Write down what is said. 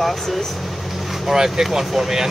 Sauces. All right, pick one for me. I